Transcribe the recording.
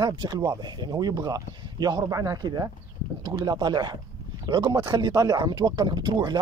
بشكل واضح، يعني هو يبغى يهرب عنها كذا، انت تقول له لا طالعها، عقب ما تخليه يطالعها متوقع انك بتروح له.